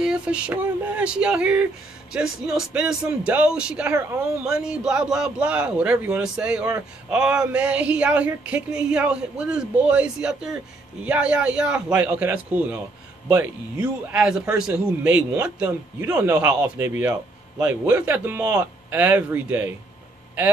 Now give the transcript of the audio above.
Yeah, for sure, man. She out here just, you know, spending some dough. She got her own money, blah, blah, blah. Whatever you want to say. Or, oh, man, he out here kicking it. He out with his boys. He out there, yeah, yeah, yeah. Like, okay, that's cool and all. But you, as a person who may want them, you don't know how often they be out. Like, what if at the mall every day?